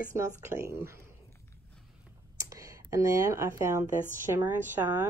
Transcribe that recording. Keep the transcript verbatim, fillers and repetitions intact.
It smells clean. And then I found this Shimmer and Shine.